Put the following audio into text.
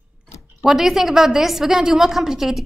What do you think about this? We're going to do more complicated